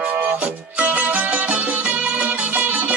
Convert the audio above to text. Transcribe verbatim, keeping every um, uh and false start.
(no speech)